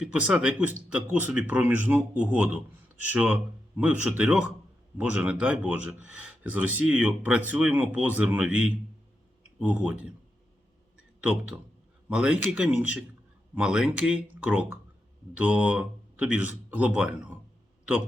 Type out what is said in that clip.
Підписати якусь таку собі проміжну угоду, що ми в чотирьох, Боже, не дай Боже, з Росією працюємо по зерновій угоді. Тобто маленький камінчик, маленький крок до більш глобального. Тобто,